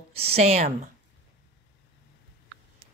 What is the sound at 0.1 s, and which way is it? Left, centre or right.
Speech, right.